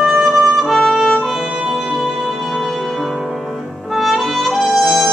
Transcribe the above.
(no speech)